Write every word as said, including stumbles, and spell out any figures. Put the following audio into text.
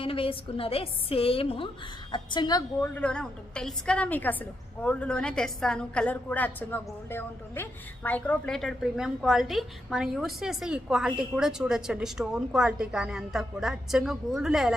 నేను వేసుకున్నదే సేమ్ అచ్చంగా గోల్డ్లోనే ఉంటుంది. తెలుసు కదా మీకు, అసలు గోల్డ్లోనే తెస్తాను. కలర్ కూడా అచ్చంగా గోల్డే ఉంటుంది. Micro plated premium quality. మనం యూస్ చేసే ఈ క్వాలిటీ కూడా చూడొచ్చండి. స్టోన్ క్వాలిటీ కానీ అంతా కూడా అచ్చంగా గోల్డ్లో ఎలా.